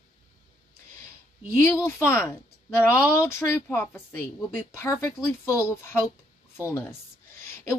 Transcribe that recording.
You will find that all true prophecy will be perfectly full of hopefulness. It